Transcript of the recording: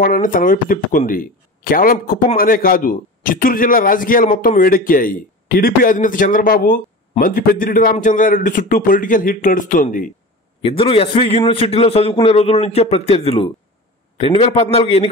కోణాన్ని తన వైపు తిప్పుకుంది. కేవలం కుప్పం అనే కాదు, చిత్తూరు జిల్లా రాజకీయాలు మొత్తం వేడెక్కాయి. టీడీపీ అధినేత చంద్రబాబు, మంత్రి పెద్దిరెడ్డి రామచంద్రారెడ్డి చుట్టూ పొలిటికల్ హిట్ నడుస్తోంది. ఇద్దరు ఎస్వీ యూనివర్సిటీలో చదువుకునే రోజుల నుంచే ప్రత్యర్థులు. 2014 ఎన్నికల